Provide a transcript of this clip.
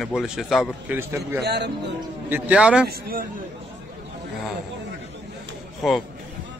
Bo'lishi sabr kelishtirib 7,5. Ha. Xo'p.